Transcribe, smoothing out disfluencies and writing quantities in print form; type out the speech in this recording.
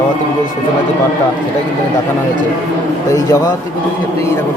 জগদ্ধাত্রী পুজোর সূচনা যে পার্টটা সেটাই কিন্তু এখানে দেখানো হয়েছে। তো এই জগদ্ধাত্রী পুজোর ক্ষেত্রে এই দেখো।